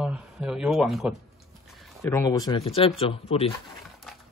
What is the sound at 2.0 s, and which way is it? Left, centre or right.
Speech, centre.